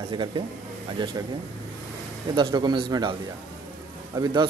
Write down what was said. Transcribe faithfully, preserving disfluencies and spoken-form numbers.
ऐसे करके एडजस्ट करके ये दस डॉक्यूमेंट्स में डाल दिया। अभी दस।